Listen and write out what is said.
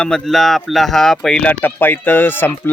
मधला आपला हा पहिला टप्पा इथं संपला.